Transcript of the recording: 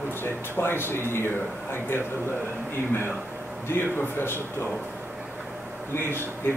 Would say twice a year I get an email, "Dear Professor Toop, please give